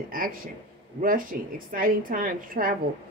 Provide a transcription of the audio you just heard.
Action, rushing, exciting times, travel.